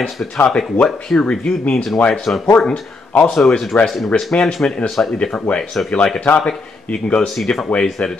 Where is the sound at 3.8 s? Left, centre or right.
Centre.